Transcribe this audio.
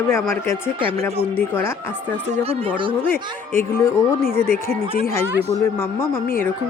আমার কাছে ক্যামেরা বন্দি করা। আস্তে আস্তে যখন বড় হবে এগুলো ও নিজে দেখে নিজেই হাসবে, বলবে মাম্মাম আমি এরকম।